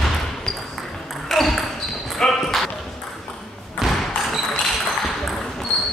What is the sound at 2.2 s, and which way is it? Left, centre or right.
Basketball bounce, centre.